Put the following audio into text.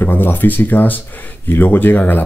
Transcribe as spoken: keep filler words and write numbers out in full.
Preparadoras físicas y luego llegan a la